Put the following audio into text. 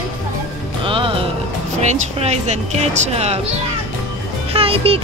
Oh, French fries and ketchup. Hi, big.